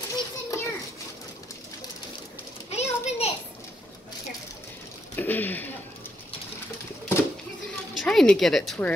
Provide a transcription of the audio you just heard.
Sweets in here. How do you open this? Here. Trying to get it to where